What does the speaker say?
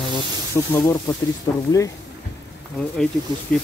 Вот суп-набор по 300 рублей. Эти куски.